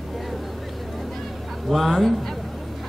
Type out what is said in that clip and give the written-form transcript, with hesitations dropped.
One.